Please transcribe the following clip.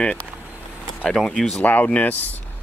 I don't use loudness.